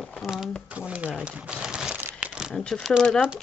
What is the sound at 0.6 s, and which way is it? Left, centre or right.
Speech, right.